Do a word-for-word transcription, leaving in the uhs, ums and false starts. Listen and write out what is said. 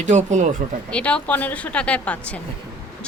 এটাও পনেরোশো টাকা। এটাও পনেরোশো টাকায় পাচ্ছেন।